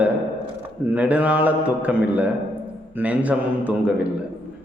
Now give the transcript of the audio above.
நெடுநாள தூக்கமில்லை, நெஞ்சமும் தூங்கவில்லை.